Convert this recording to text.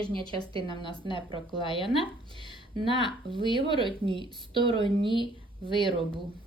Нижня частина в нас не проклеєна на виворотній стороні виробу.